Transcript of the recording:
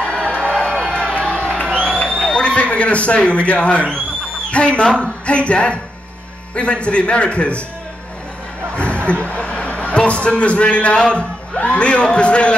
What do you think we're going to say when we get home? Hey Mum, hey Dad, we went to the Americas. Boston was really loud, New York was really loud.